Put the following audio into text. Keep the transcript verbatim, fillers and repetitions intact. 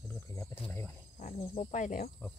เลือดขยับไปทางไหนวะนี่ บาดนี้บ่ไปแล้ว บ่